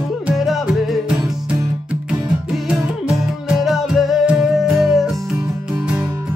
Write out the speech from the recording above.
Invulnerables, invulnerables.